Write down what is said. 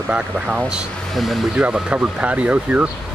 The back of the house, and then we do have a covered patio here.